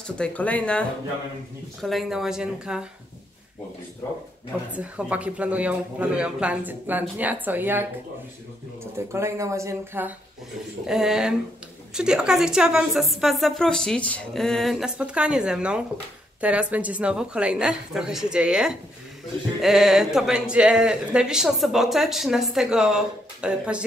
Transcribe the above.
Tutaj kolejna łazienka. Chłopaki planują plan dnia, co i jak. Tutaj kolejna łazienka. Przy tej okazji chciałam Was zaprosić na spotkanie ze mną. Teraz będzie znowu kolejne, trochę się dzieje. To będzie w najbliższą sobotę, 13 października.